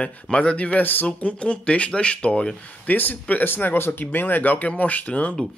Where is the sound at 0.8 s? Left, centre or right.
Left.